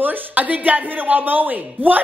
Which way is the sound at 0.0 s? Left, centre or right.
Right.